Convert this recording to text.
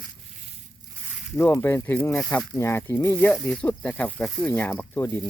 รวมไปถึงนะครับหญ้าที่มีเยอะที่สุดนะครับ ก็คือหญ้าบักทั่วดิน